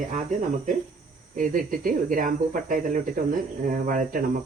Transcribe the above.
ആദ്യം നമുക്ക് ഇതിട്ടിട്ട് ഗ്രാമ്പൂ പട്ട ഇതെല്ലാം ഇട്ടിട്ട് ഒന്ന് വഴറ്റണം.